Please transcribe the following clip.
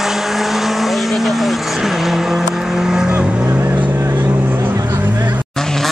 Choćby dochodzi.